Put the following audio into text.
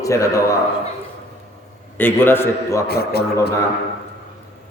ছেড়ে দেওয়া, এগুলা সে তোয়াক্কা করলো না।